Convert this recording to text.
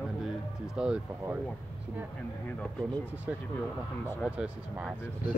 Men de er stadig for høje. Så de går ned til 6 millioner med overtagelse til marts, og det